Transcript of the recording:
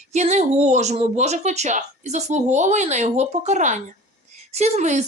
є негожим у Божих очах і заслуговує на його покарання. Слід.